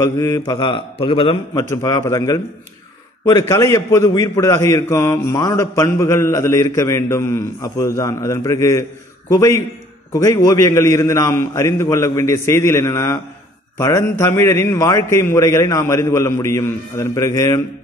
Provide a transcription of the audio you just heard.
பகு, பகா, பகுபதம் மற்றும் பகாபதங்கள். ஒரு கலை எப்போது உயிர்ப்புடையதாக இருக்கும்? மானுட பண்புகள் அதில் இருக்க வேண்டும், அப்போதுதான். அதன் பிறகு குகை ஓவியங்கள் இருந்து நாம் அறிந்து கொள்ள வேண்டிய செய்திகள் என்னென்னா, பழந்தமிழரின் வாழ்க்கை முறைகளை நாம் அறிந்து கொள்ள முடியும். அதன் பிறகு